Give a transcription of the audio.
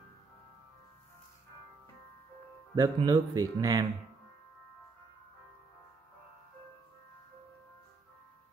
Đất nước Việt Nam.